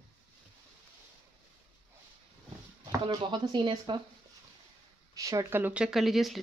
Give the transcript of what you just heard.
Colour बहुत हसीन है इसका। शर्ट का लुक चेक कर लीजिए।